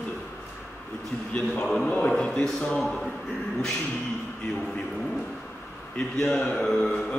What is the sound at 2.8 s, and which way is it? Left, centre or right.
Speech, centre.